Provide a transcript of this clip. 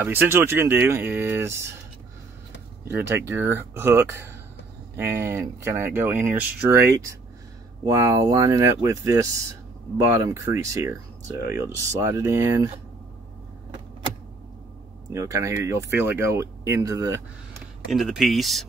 Essentially what you're going to do is you're going to take your hook and kind of go in here straight while lining up with this bottom crease here. So you'll just slide it in. You'll kind of hear, you'll feel it go into the piece.